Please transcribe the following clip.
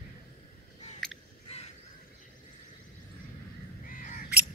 (no speech)